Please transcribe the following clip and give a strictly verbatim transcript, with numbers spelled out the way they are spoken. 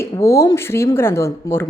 ஓம் ஸ்ரீங்கிற அந்த ஒரு.